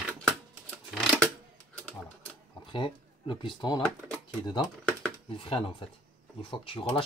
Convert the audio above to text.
Tu vois? Voilà. Après, le piston là, qui est dedans, il freine en fait. Une fois que tu relâches.